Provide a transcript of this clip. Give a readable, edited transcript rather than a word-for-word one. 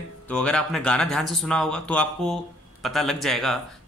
तो अगर आपने गाना ध्यान से सुना होगा तो आपको पता लग जाएगा।